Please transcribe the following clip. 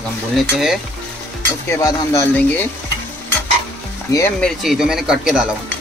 हम भून लेते हैं। उसके बाद हम डाल देंगे ये मिर्ची जो मैंने कट के डाला हूँ।